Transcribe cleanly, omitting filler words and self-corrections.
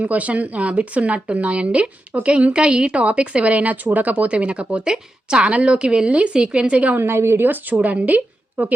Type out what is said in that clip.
Question bits ఉన్నట్టున్నాయండి. Okay, ఇంకా ఈ topics ఎవరైనా చూడకపోతే వినకపోతే ఛానల్లోకి వెళ్ళి సీక్వెన్సీగా ఉన్న వీడియోస్ చూడండి. ఓకే.